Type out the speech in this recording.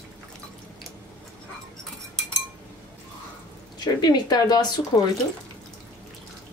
Şöyle bir miktar daha su koydum.